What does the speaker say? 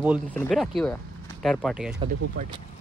बोल तने बेरा की होया, टायर पाट गया इसका, देखो पाट।